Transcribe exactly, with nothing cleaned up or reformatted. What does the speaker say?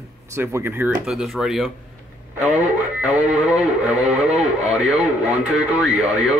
See if we can hear it through this radio. Hello, hello, hello, hello, hello. Audio, one, two, three, audio.